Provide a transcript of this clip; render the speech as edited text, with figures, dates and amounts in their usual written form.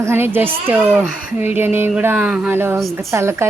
కానీ just video నేను కూడా అలా తలకాయ.